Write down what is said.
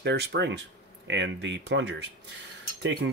their springs and the plungers. Taking